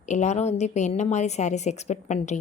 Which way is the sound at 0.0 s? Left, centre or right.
Left.